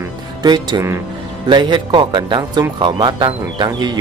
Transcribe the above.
တူၺ်းထိုင် လႆႈႁဵတ်းၵေႃႉၵၼ်တင်းၸုမ်းၶဝ်မႃး တင်းႁိုင်တင်းႁိုဝ်း